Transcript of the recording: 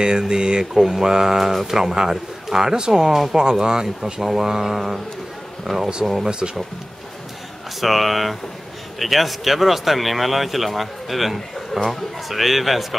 Ni kom fram här. Är det så på alla internationella alltså mästerskap? Alltså, det är ganska bra stämning mellan killarna. Det är det. Alltså, det är vänskap.